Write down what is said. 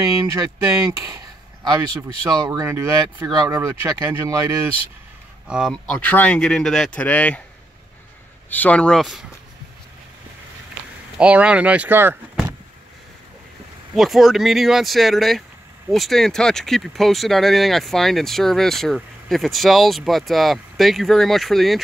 Change, I think. Obviously, if we sell it, we're going to do that. Figure out whatever the check engine light is. I'll try and get into that today. Sunroof. All around a nice car. Look forward to meeting you on Saturday. We'll stay in touch, keep you posted on anything I find in service or if it sells. But thank you very much for the interest.